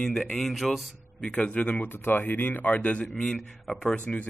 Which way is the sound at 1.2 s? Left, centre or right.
Left.